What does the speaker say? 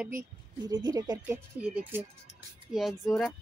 अभी धीरे धीरे करके। ये देखिए, ये एक्जोरा।